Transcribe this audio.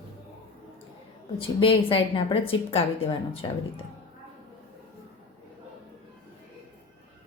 પછી બે સાઈડને આપણે ચીપકાવી દેવાનું છે આવી રીતે.